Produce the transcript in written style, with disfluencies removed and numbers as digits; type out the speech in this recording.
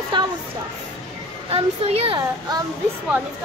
Star Wars stuff. So yeah, this one is.